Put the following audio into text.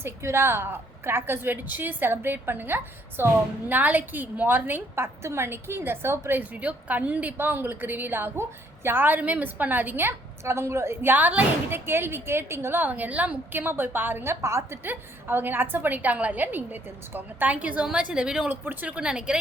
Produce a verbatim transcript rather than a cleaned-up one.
செக்யூராக crackers வெடித்து celebrate பண்ணுங்கள். So நாளைக்கு மார்னிங் பத்து மணிக்கு இந்த சர்ப்ரைஸ் வீடியோ கண்டிப்பாக உங்களுக்கு ரிவீல் ஆகும். யாருமே மிஸ் பண்ணாதீங்க. அவங்கள யாரெல்லாம் என்கிட்ட கேள்வி கேட்டிங்களோ அவங்க எல்லாம் முக்கியமாக போய் பாருங்கள். பார்த்துட்டு அவங்க என்ன அக்செப்ட் பண்ணிட்டாங்களா இல்லையா நீங்களே தெரிஞ்சுக்கோங்க. Thank you so much. இந்த வீடியோ உங்களுக்கு பிடிச்சிருக்குன்னு நினைக்கிறேன்.